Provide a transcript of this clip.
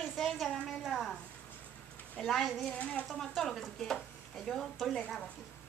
Licencia, dame el ID. Mira, toma todo lo que tú quieras, que yo estoy legal aquí.